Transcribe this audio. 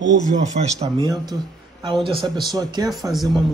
Houve um afastamento, aonde essa pessoa quer fazer uma